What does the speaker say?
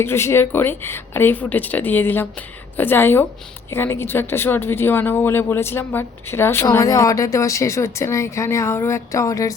একটু শেয়ার করি আর এই ফুটেজটা দিয়ে দিলাম। তো যাই হোক, এখানে কিছু একটা শর্ট ভিডিও বানাবো বলে বলেছিলাম, বাট সেটা আমাদের অর্ডার দেওয়া শেষ হচ্ছে না। এখানে আরও একটা অর্ডার।